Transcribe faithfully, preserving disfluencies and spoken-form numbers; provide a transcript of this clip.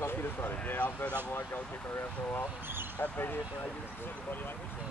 Yeah, I've been number one goalkeeper around for a while. Have been here for ages.